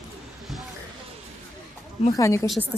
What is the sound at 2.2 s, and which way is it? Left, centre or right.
Speech, centre.